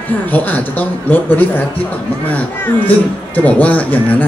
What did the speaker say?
ค่ะ เขาอาจจะต้องลด body fat ที่ต่ำมาก อืม ๆ ซึ่งจะบอกว่าอย่างนั้น